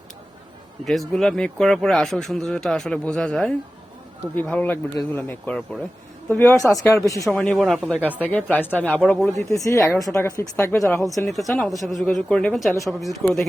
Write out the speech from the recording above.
ড্রেসগুলো মেক করার পরে আসল সৌন্দর্যটা আসলে বোঝা যায়, খুবই ভালো লাগবে ড্রেসগুলো মেক করার পরে। তো ভিউয়ার্স, আজকে আর বেশি সময় নিব না আপনাদের কাছ থেকে। প্রাইসটা আমি আবারও বলে দিতেছি, 1100 টাকা ফিক্স থাকবে। যারা হোলসেল নিতে চান আমাদের সাথে যোগাযোগ করে নেবেন, চাইলে শপে ভিজিট করে দেখে।